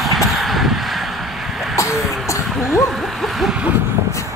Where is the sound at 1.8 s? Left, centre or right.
Left.